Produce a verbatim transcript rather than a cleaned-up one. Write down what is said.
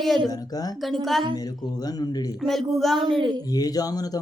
గనుక గనుక మెలకువగా నుండుడి. మెలకువగా ఉండుడి. ఏ జామున.